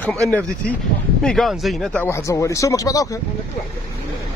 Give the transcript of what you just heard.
لكم NFDT ميغان زينة تاع واحد زوالي. سومك شبعطوك؟